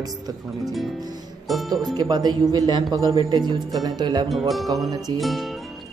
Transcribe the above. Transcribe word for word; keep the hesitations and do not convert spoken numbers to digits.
तक होनी चाहिए। दोस्तों उसके बाद है यूवी लैंप, अगर वेटेज यूज कर रहे हैं तो इलेवन what का होना चाहिए।